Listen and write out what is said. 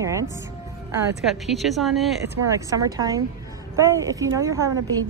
Clearance. It's got peaches on it. It's more like summertime. But if you know you're having a baby,